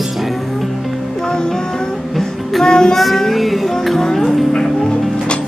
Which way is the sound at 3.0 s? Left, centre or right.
Centre.